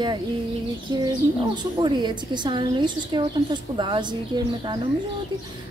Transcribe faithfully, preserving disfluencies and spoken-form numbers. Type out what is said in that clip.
Και όσο μπορεί έτσι και σαν, ίσως και όταν θα σπουδάζει και μετά, νομίζω ότι.